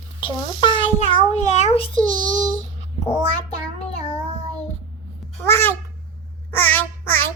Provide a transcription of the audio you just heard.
ถึงตาเราแล้วสิ กลัวจังเลย ว้าย ว้ายว้าย